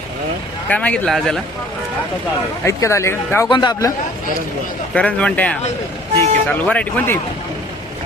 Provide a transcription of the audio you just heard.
काय मागितलं आज याला? इतक्यात आले का? गाव कोणतं आपलं? करंज म्हणते. ठीक आहे, चालू. व्हरायटी कोणती?